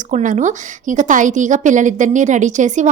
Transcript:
కున్నాను. ఇంకా తాయితీగా పిల్లలిద్దరినీ రెడీ చేసి.